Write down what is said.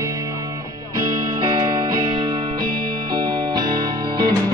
(no speech)